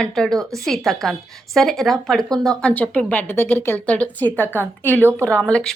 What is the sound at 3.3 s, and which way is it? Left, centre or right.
Speech, left.